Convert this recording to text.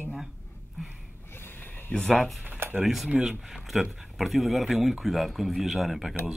Exato, era isso mesmo. Portanto, a partir de agora tenham muito cuidado quando viajarem para aquela